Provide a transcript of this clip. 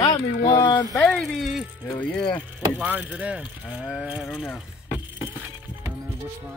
Got me one, baby. Hell yeah. What line's it in? I don't know. I don't know which line.